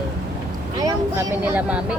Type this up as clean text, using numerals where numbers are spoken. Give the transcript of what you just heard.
Kami nila mami.